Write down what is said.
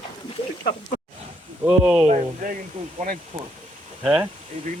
ও কিন্তু অনেক হ্যাঁ।